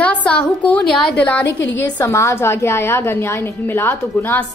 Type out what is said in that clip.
साहू को न्याय दिलाने के लिए समाज आगे आया। अगर न्याय नहीं मिला तो गुना।